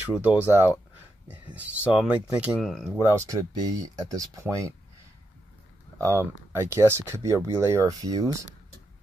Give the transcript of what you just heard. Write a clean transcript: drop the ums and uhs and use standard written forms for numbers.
Ruled those out. So I'm like thinking, what else could it be at this point? I guess it could be a relay or a fuse.